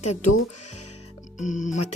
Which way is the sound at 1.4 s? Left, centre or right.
Left.